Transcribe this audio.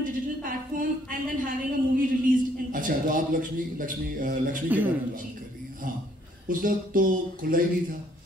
Digital platform and then having a movie released in अच्छा, तो आप लक्ष्मी के बारे में बात कर रही हैं। हाँ, उस वक्त तो खुला ही नहीं था।